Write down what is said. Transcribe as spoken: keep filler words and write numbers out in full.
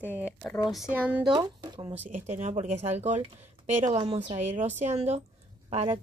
Rociando, como si este no porque es alcohol, pero vamos a ir rociando para